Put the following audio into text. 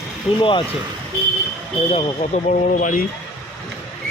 ফুলও আছে। এই দেখো কত বড় বড় বাড়ি।